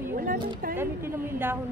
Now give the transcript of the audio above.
Wala nang time. Dami, tinan mo yung dahon.